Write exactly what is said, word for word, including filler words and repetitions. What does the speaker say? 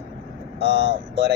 Um, but I